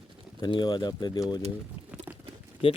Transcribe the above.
ધન્યવાદ આપણે દેવો જોઈએ.